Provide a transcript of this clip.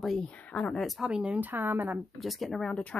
I don't know, it's probably noontime, and I'm just getting around to trying.